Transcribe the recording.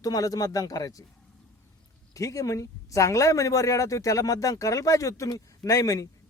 तुम्हालाच मतदान करायचे. ठीक आहे म्हणे, चांगला आहे म्हणे बरं रेडा तो, त्याला मतदान करायला पाहिजे होतं तुम्ही. नाही म्हणे.